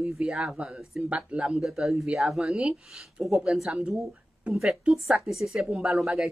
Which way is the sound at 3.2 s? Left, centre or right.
Centre.